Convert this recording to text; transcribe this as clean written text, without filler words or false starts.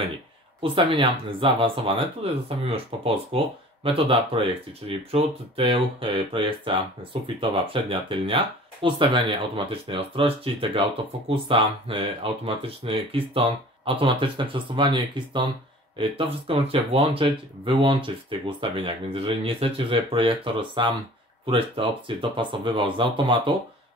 Menu. Ustawienia zaawansowane, tutaj zostawimy już po polsku. Metoda projekcji, czyli przód, tył, projekcja sufitowa, przednia, tylnia. Ustawianie automatycznej ostrości, tego autofokusa, automatyczny keystone, automatyczne przesuwanie keystone. To wszystko możecie włączyć, wyłączyć w tych ustawieniach, więc jeżeli nie chcecie, żeby projektor sam któreś te opcje dopasowywał z automatu,